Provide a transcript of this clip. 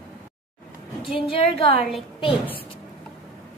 Ginger garlic paste.